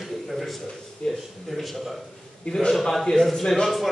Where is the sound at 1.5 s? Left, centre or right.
Centre.